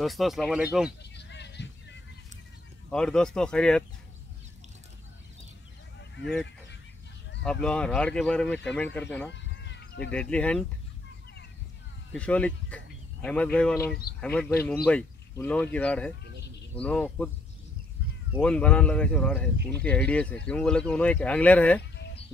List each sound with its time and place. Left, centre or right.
0.0 s speech: centre
1.1 s a sound: left
2.9 s speech: centre
7.6 s speech: centre
9.3 s a sound: left
10.1 s speech: centre
12.1 s speech: centre
18.3 s speech: centre